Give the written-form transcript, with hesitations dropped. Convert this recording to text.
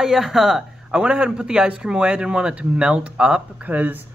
I went ahead and put the ice cream away. I didn't want it to melt up because